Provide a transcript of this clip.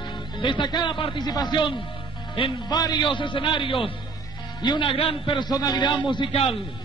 Destacada participación en varios escenarios y una gran personalidad musical.